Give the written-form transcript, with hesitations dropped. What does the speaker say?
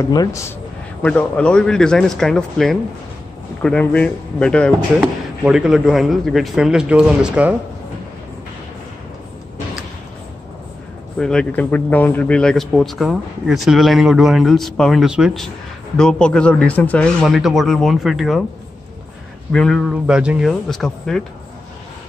Nuts. But the alloy wheel design is kind of plain. It could have been better, I would say. Body color door handles. You get frameless doors on this car. So like you can put it down, it will be like a sports car. You get silver lining of door handles, power window switch. Door pockets of decent size. 1 liter bottle won't fit here. BMW badging here, the scuff plate.